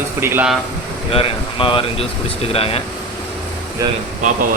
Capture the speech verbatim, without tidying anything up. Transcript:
Juice குடிக்கலாம். இங்க பாருங்க, அம்மா பாருங்க, ஜூஸ் குடிச்சிட்டு இருக்கிறாங்க. இங்க பாருங்க, பாப்பா.